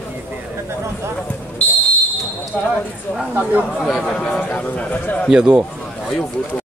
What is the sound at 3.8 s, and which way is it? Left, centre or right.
Speech, centre.